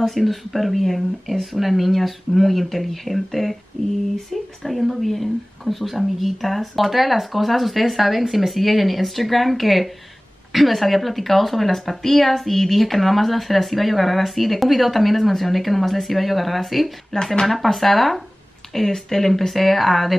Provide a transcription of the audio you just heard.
Haciendo súper bien, es una niña muy inteligente y sí, está yendo bien con sus amiguitas. Otra de las cosas, ustedes saben si me siguen en Instagram que les había platicado sobre las patillas y dije que nada más se las iba yo a agarrar así. De un video también les mencioné que nomás les iba yo a agarrar así. La semana pasada le empecé a